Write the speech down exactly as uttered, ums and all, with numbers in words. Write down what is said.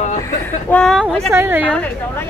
哇，好犀利啊！嚟到啦。